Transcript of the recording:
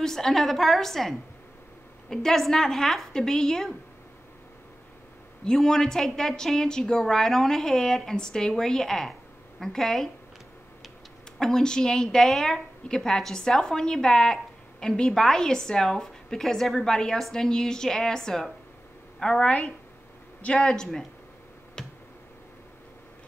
Another person. It does not have to be you. You want to take that chance, you go right on ahead and stay where you're at. Okay? And when she ain't there, you can pat yourself on your back and be by yourself because everybody else done used your ass up. All right? Judgment.